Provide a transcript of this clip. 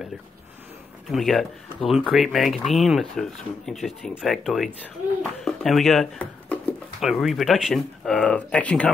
Better. And we got the Loot Crate magazine with some interesting factoids. And we got a reproduction of Action Comics.